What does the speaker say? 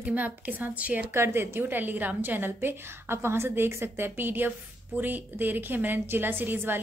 मैं आपके साथ शेयर कर देती हूँ टेलीग्राम चैनल पे, आप वहाँ से देख सकते हैं। PDF पूरी दे रखी है मैंने जिला सीरीज़ वाली।